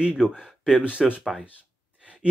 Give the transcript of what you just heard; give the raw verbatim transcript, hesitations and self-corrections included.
Filho pelos seus pais.